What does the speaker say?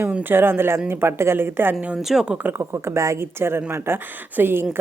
ఉంచారు. అందులో అన్ని పట్టగలిగితే అన్ని ఉంచి ఒక్కొక్కరికి ఒక్కొక్క బ్యాగ్ ఇచ్చారనమాట. సో ఇంకా.